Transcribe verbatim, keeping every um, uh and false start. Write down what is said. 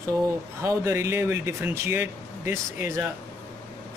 So how the relay will differentiate this is a